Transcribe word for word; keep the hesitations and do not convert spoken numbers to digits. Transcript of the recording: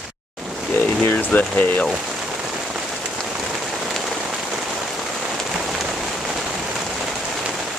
Okay, here's the hail.